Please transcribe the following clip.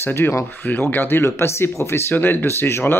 Ça dure, hein. Regardez le passé professionnel de ces gens-là.